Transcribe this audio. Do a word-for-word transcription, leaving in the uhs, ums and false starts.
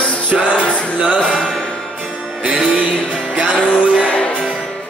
Trying to love you any kind of way.